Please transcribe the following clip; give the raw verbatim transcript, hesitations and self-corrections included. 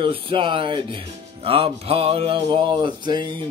Side. I'm part of all the things.